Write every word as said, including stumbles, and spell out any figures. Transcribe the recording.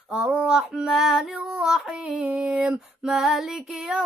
الرحمن الرحيم. مالك.